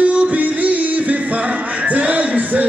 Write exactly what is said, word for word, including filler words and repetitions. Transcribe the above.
You believe if I tell you say?